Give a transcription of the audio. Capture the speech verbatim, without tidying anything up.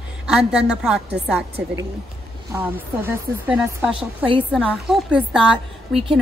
And then the practice activity. Um, so this has been a special place, and our hope is that we can